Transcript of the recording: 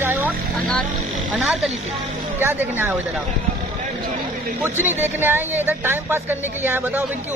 आए हो आप? अनारकली से। क्या देखने आए हो इधर आप? कुछ नहीं देखने आए, ये इधर टाइम पास करने के लिए आए। बताओ इनकी।